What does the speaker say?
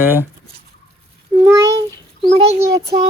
ময়ূর মরে গিয়েছে।